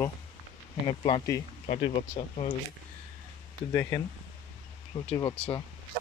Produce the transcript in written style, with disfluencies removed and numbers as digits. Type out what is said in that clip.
এখানে প্লাটির বাচ্চা, আপনারা একটু দেখেন প্লাটির বাচ্চা।